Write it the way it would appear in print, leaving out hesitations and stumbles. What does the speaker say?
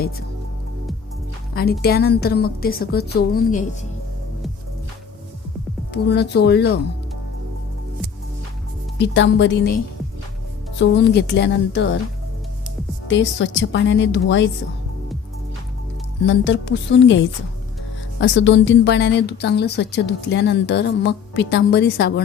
आणि त्यानंतर मग ते सगळं चोळून घ्यायचे. पूर्ण चोळलं पितांबरीने, चोळून घेतल्यानंतर ते स्वच्छ पाण्याने धुवायचं, नंतर पुसून घ्यायचं. असं 2-3 पाण्याने चांगलं स्वच्छ धुतल्यानंतर मग पितांबरी साबण.